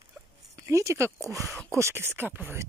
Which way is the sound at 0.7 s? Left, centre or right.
Right.